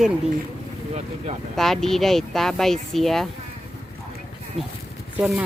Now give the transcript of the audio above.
นต์ดี ถือว่าสุดยอดเลย ตาดีได้ตาใบเสีย นี่ส่วนมาก